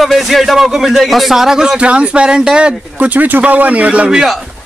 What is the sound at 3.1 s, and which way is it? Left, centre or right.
Speech, right.